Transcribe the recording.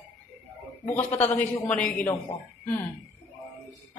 Bukas pa tatanggisin ko muna yung ilong ko.